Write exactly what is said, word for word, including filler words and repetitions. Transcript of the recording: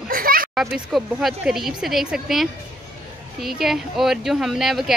आप इसको बहुत करीब से देख सकते हैं, ठीक है। और जो हमने वो।